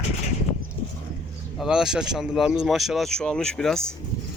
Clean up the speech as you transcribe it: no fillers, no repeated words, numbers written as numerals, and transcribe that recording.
Arkadaşlar çandırlarımız maşallah çoğalmış biraz.